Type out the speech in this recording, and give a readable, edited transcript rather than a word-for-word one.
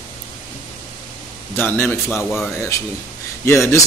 Dynamic Flywire, actually. Yeah, this